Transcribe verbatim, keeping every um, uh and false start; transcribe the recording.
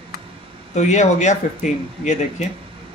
तो ये हो गया फिफ्टीन, ये देखिए।